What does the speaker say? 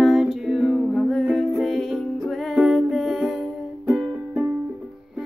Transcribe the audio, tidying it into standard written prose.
I do other things with it.